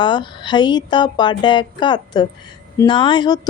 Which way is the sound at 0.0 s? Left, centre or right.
Centre.